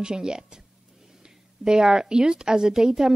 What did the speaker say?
Yet. They are used as a data.